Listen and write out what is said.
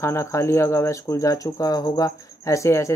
खाना खा लिया होगा, वह स्कूल जा चुका होगा, ऐसे ऐसे।